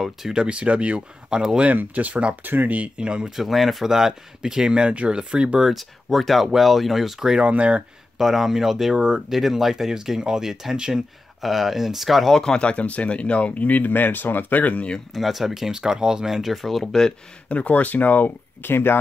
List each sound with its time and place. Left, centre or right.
0.0 s speech: centre
1.6 s speech: right
2.4 s speech: right
2.8 s speech: centre
3.3 s speech: centre
5.7 s speech: centre
7.4 s speech: right
8.2 s speech: centre
12.5 s speech: left
15.1 s speech: centre
16.5 s speech: centre
17.5 s speech: left